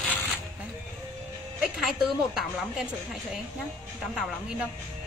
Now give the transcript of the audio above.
Đấy. X24 185 kèm số điện thoại cho em nhá. 185.000 đồng.